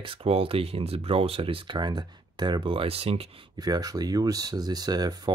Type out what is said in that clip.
Quality in this browser is kinda terrible. I think if you actually use this